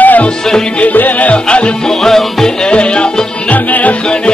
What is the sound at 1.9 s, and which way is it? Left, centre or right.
Music, centre.